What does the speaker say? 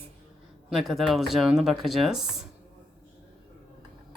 Ne kadar alacağını bakacağız.